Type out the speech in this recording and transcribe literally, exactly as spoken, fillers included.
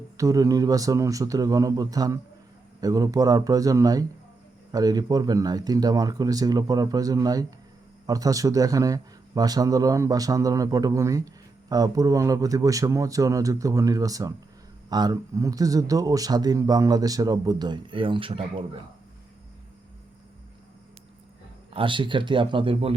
সত্তর নির্বাচন, উনসত্তরের গণঅভ্যুত্থান, এগুলো পড়ার প্রয়োজন নাই, আর এটি পড়বেন না। এই তিনটা মার্ক করেছে, এগুলো পড়ার প্রয়োজন নাই। অর্থাৎ শুধু এখানে ভাষা আন্দোলন, ভাষা আন্দোলনের পটভূমি, পূর্ব বাংলার প্রতি বৈষম্য, চুয়ান্ন যুক্তফ্রন্ট নির্বাচন আর মুক্তিযুদ্ধ ও স্বাধীন বাংলাদেশের অভ্যুদয়, এই অংশটা পড়বেন। আর শিক্ষার্থী, আপনাদের বলি।